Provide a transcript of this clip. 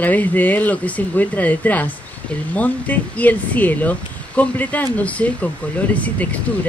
Través de él lo que se encuentra detrás, el monte y el cielo, completándose con colores y texturas.